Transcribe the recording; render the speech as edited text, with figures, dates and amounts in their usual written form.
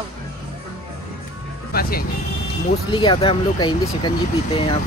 Mostly क्या होता है, हम लोग कहीं भी शिकंजी पीते हैं या।